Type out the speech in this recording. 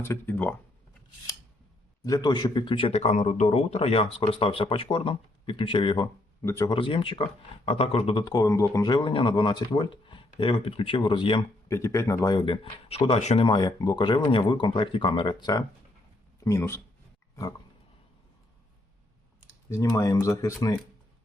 2. Для того, щоб підключити камеру до роутера, я скористався патчкордом, підключив його до цього роз'ємчика, а також додатковим блоком живлення на 12 вольт я його підключив в роз'єм 5,5 на 2,1. Шкода, що немає блока живлення в комплекті камери. Це мінус. Так. Знімаємо захисний.